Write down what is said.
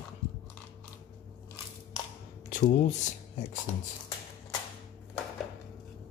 Tools, excellent.